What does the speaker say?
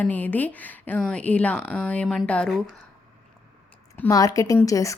అనేది ఇలా ఏమంటారు, మార్కెటింగ్.